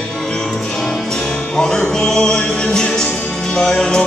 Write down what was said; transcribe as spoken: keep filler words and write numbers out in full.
Water boy been hit by a.